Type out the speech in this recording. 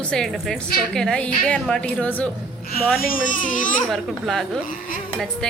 చూసేయండి ఫ్రెండ్స్, ఓకేనా? ఇదే అనమాట ఈరోజు మార్నింగ్ నుంచి ఈవినింగ్ వరకు బ్లాగ్. నచ్చితే.